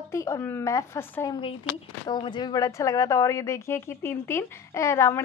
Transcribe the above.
थी और मैं फर्स्ट टाइम गई थी तो मुझे भी बड़ा अच्छा लग रहा था। और ये देखिए कि तीन तीन रावण।